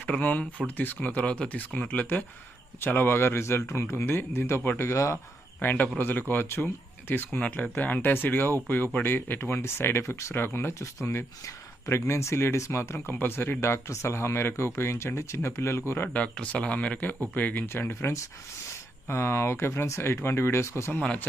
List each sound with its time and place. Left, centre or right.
0.0 s speech: left
5.6 s speech: left
7.3 s speech: centre; by 15.8 s left
16.1 s speech: centre
17.7 s speech: left